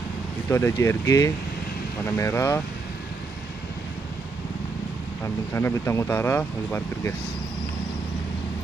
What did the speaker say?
Itu ada JRG warna merah. Samping sana Bintang Utara lagi parkir guys.